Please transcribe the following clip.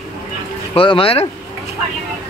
Maayina?